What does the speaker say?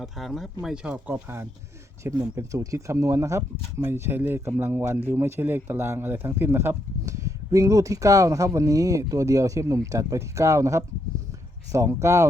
วทางนะครับ ไม่ชอบก็ผ่านเชฟหนุ่มเป็นสูตรคิดคำนวณนะครับ ไม่ใช่เลขกำลังวันหรือไม่ใช่เลขตารางอะไรทั้งสิ้นนะครับ วิ่งรูดที่ 9 นะครับ วันนี้ตัวเดียวเชฟหนุ่มจัดไปที่ 9 นะครับ 29